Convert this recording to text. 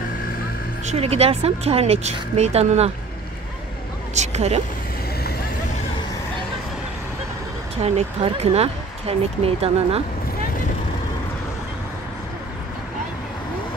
Şöyle gidersem Kernek Meydanı'na çıkarım. Kernek Parkı'na, Kernek Meydanı'na.